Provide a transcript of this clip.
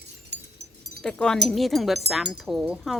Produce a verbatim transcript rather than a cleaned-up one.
แต่ก่อนนี่มีทั้งเบิดสามโถเฮา